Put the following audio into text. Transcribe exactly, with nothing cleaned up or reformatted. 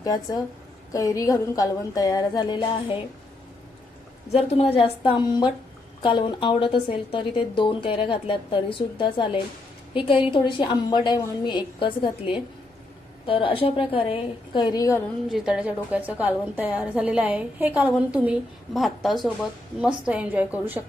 डोक्याचं कैरी घालून कालवण तयार झालेलं आहे. जर तुम्हाला जास्त आंबट कालवण आवडत असेल तरी ते दोन कैऱ्या घातल्या तरीसुद्धा चालेल. ही कैरी थोडीशी आंबट आहे म्हणून मी एकच घातली आहे. तर अशा प्रकारे कैरी घालून जिताड्याच्या डोक्याचं कालवण तयार झालेलं आहे. हे कालवण तुम्ही भातासोबत मस्त एन्जॉय करू शकता.